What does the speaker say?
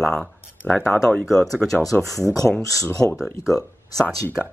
拉，来达到一个这个角色浮空时候的一个煞气感。